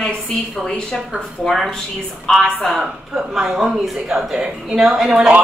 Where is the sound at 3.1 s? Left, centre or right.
Centre.